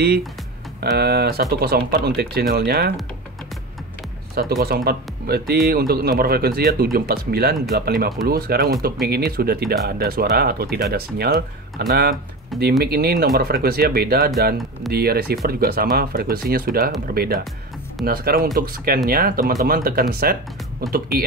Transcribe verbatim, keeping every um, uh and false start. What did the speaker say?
Eh, seratus empat untuk channelnya seratus empat, berarti untuk nomor frekuensinya tujuh empat sembilan delapan lima nol. Sekarang untuk mic ini sudah tidak ada suara atau tidak ada sinyal karena di mic ini nomor frekuensinya beda dan di receiver juga sama, frekuensinya sudah berbeda. Nah, sekarang untuk scan-nya teman-teman tekan set untuk I.